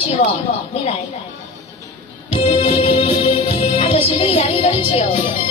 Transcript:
唱无？你来。啊，就是你啊，你拢笑。